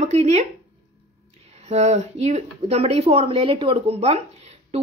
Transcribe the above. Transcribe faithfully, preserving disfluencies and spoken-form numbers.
നമുക്കിനി ഈ നമ്മുടെ ഈ ഫോർമുലയിൽ ഇട്ട് കൊടുക്കുമ്പം.